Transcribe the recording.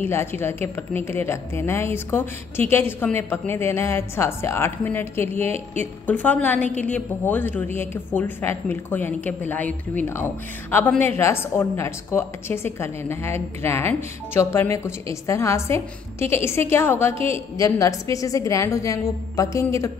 इलायची डाल के पकने के लिए रख देना है इसको, ठीक है, जिसको हमने पकने देना है 7 से 8 मिनट के लिए। कुल्फ़ा बनाने के लिए बहुत ज़रूरी है कि full fat milk हो, यानी कि मलाई उतरी हुई ना हो। अब हमने रस और नट्स को अच्छे से कर लेना है ग्राइंड चॉपर में कुछ इस तरह से, ठीक है। इससे क्या होगा कि जब नट्स भी अच्छे से ग्राइंड हो जाएंगे, वो पकेंगे तो।